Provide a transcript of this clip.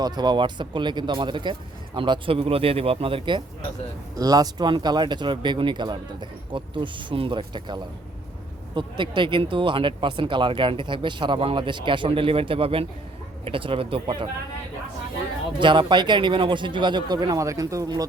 অথবা হোয়াটসঅ্যাপ করলে কিন্তু আমাদেরকে আমরা ছবিগুলো দিয়ে দিব আপনাদেরকে। Last one colour, এটা চলে বেগুনি কালার। দেখেন কত সুন্দর একটা কালার। প্রত্যেকটাই কিন্তু 100% কালার গ্যারান্টি থাকবে। সারা বাংলাদেশ ক্যাশ অন ডেলিভারিতে পাবেন। এটা চলবে দোপাট্টাটা। যারা পাইকারি নেবেন অবশ্যই যোগাযোগ করবেন। আমাদের কিন্তু মূলত।